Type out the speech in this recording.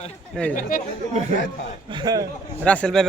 এই যে। রাসেল ভাই।